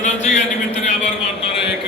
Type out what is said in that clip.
या निमित्ताने आभार मानणार आहे.